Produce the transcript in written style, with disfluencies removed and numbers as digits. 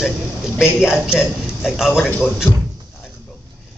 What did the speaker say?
Maybe I said, I want to go too. I don't know.